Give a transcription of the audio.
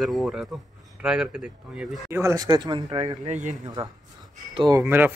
अगर वो हो रहा है तो ट्राई करके देखता हूँ ये भी। ये वाला स्क्रैच मैंने ट्राई कर लिया, ये नहीं हो रहा। तो मेरा।